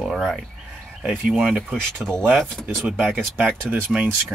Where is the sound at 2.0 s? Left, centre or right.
Right.